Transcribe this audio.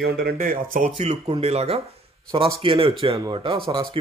ఏమంటారంటే ఆ south see look ఉండేలాగా స్వరోవ్స్కీ అనే వచ్చాయి అనమాట. స్వరోవ్స్కీ.